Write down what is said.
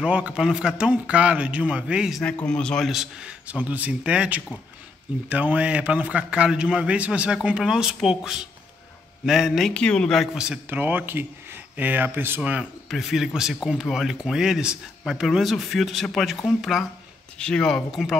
Troca para não ficar tão caro de uma vez, né? Como os óleos são tudo sintético, então é para não ficar caro de uma vez, você vai comprando aos poucos, né? Nem que o lugar que você troque, a pessoa prefira que você compre o óleo com eles, mas pelo menos o filtro você pode comprar. Você chega, ó, vou comprar.